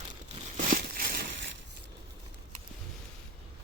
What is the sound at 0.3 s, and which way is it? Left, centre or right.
Crumpling, right.